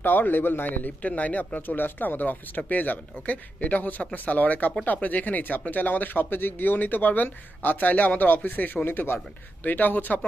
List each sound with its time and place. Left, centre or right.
0.0 s a man's voice: left
8.8 s a man's voice: left